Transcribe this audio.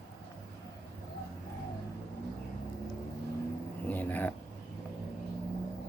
นี่นะฮะ